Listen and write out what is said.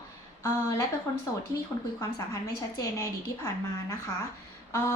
และเป็นคนโสดที่มีคนคุยความสัมพันธ์ไม่ชัดเจนในอดีตที่ผ่านมานะคะ